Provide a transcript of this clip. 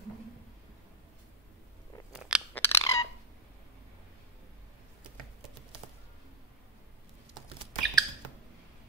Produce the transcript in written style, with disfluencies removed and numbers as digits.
(no speech)